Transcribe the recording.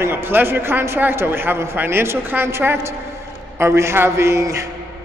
A pleasure contract? Are we having a financial contract? Are we having